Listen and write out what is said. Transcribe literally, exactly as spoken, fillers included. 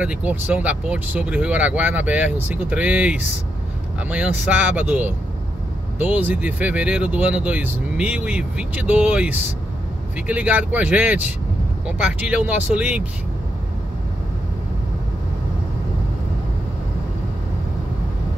De construção da ponte sobre o Rio Araguaia na B R cento e cinquenta e três. Amanhã, sábado, doze de fevereiro do ano dois mil e vinte e dois. Fique ligado com a gente. Compartilha o nosso link.